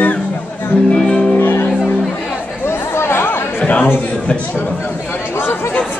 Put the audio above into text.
McDonald's is a place to run.